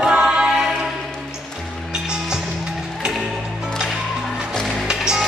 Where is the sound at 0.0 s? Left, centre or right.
Centre.